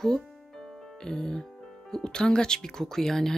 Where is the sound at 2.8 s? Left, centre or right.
Centre.